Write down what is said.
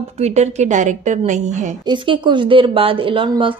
Twitter के director नहीं है। इसके कुछ देर बाद एलॉन मस्क।